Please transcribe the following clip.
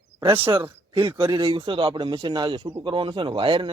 Pressure feel કરી રહ્યું છે. તો આપણે મશીનને આજે છૂટું કરવાનું છે ને વાયરને.